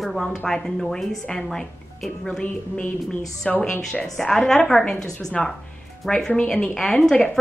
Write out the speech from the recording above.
Overwhelmed by the noise, and like it really made me so anxious. That apartment just was not right for me in the end. Like at